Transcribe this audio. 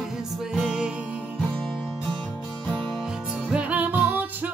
This way. So when I'm all